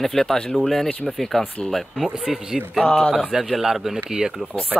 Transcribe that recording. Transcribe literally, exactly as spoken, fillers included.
في l'étage الأولاني تما فين كنصليو. مؤسف جدا، تلقى بزاف ديال العرب هنا كياكلوا فوق.